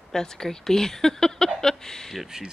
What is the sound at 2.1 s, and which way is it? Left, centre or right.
Speech, centre.